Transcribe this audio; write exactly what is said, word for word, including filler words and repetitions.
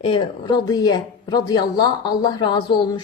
E, radiye, radıyallah, Allah razı olmuş.